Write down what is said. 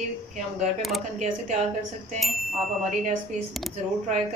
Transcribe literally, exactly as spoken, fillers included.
कि हम घर पे मक्खन कैसे तैयार कर सकते हैं। आप हमारी रेसिपी ज़रूर ट्राई करें।